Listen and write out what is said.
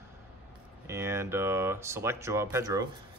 And select Joao Pedro.